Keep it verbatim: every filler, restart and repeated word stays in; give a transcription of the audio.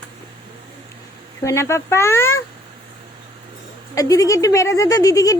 সোনা পাপা, দিদিকে একটু মেরে দে তো, দিদিকে।